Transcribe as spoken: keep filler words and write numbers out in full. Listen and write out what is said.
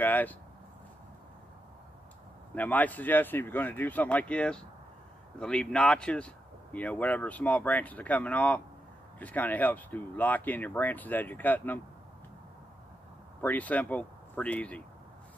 Guys. Now my suggestion, if you're gonna do something like this, is to leave notches, you know, whatever small branches are coming off, just kinda helps to lock in your branches as you're cutting them. Pretty simple, pretty easy.